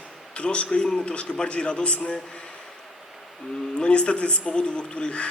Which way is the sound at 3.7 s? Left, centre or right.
Left.